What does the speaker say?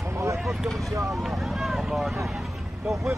الله يحفظكم ان شاء الله. الله عليك. توفيق.